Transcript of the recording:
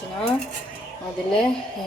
அதில்.